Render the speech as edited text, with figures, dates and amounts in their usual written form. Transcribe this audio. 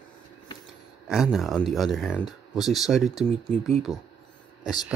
Anna, on the other hand, was excited to meet new people, especially.